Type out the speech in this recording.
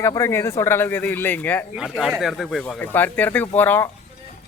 அதுக்கப்புறம் இங்கே எதுவும் சொல்கிற அளவுக்கு எதுவும் இல்லை இங்கே. அடுத்த இடத்துக்கு போய் பார்க்கலாம். இப்போ அடுத்த இடத்துக்கு போகிறோம்.